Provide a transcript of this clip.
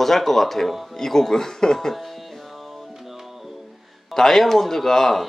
잘 것 같아요, 이 곡은. 다이아몬드가.